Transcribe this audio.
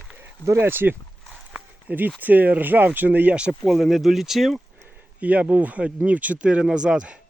До речі, від ржавчини я ще поле не долічив. Я був днів 4 назад.